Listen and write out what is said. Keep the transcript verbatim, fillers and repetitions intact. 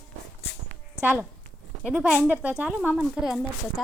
ચાલો યદુભાઈ, અંદર તો ચાલો, મામાને ઘરે અંદર તો ચાલો.